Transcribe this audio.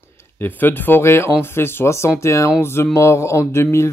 Les feux de forêt ont fait 71 morts en 2020.